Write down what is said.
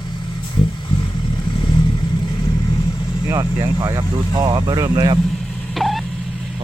นี่อดเสียงถอยครับดูท่อครับเริ่มเลยครับ